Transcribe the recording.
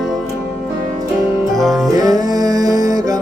나의.